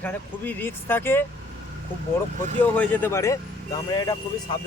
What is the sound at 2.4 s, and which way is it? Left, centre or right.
Speech, right.